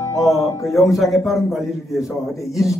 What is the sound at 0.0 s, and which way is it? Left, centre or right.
Music, left.